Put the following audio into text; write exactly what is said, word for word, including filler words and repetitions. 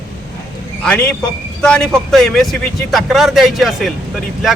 आणि फक्त आणि फक्त M S C बीची तक्रार द्यायची असेल तर इथल्या.